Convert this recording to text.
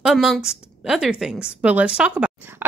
Amongst other things, but let's talk about it.